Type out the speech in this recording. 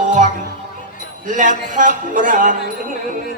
วง และทับรัง